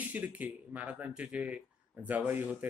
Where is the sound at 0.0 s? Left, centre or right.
Right.